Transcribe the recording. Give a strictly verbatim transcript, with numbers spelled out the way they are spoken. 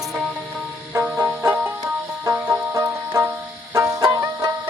(no speech)